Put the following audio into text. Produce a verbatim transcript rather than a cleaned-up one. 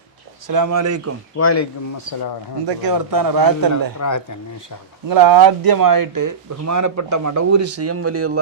അസ്സലാമു അലൈക്കും. വലൈക്കും അസ്സലാം. എന്തൊക്കെ വർത്താനം? റാഹത്തല്ലേ? റാഹത്ത് തന്നെ, ഇൻഷാ അല്ലാ. നിങ്ങൾ ആദ്യമായിട്ട് ബഹുമാനപ്പെട്ട മടവൂര് സി എം വലിയുള്ള.